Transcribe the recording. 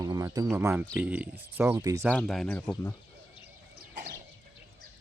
มาถึงประมาณตี 2ตี 3ได้นะครับผมเนาะ